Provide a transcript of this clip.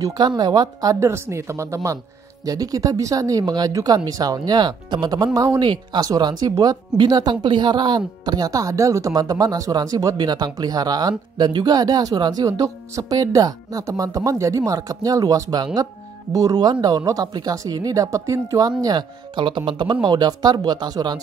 Ajukan lewat others nih teman-teman. Jadi kita bisa nih mengajukan, misalnya teman-teman mau nih asuransi buat binatang peliharaan. Ternyata ada lu teman-teman asuransi buat binatang peliharaan dan juga ada asuransi untuk sepeda. Nah teman-teman, jadi marketnya luas banget. Buruan download aplikasi ini, dapetin cuannya. Kalau teman-teman mau daftar buat asuransi.